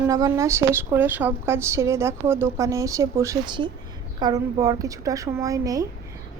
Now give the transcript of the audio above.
রান্নাবান্না শেষ করে সব কাজ সেরে দেখো দোকানে এসে বসেছি, কারণ বর কিছুটা সময় নেই।